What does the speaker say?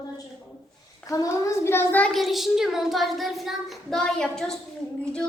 Kanalımız biraz daha gelişince montajları falan daha iyi yapacağız. Video.